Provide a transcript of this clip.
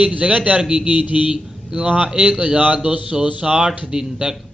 एक जगह तैयार की गई थी कि वहाँ 1260 दिन तक।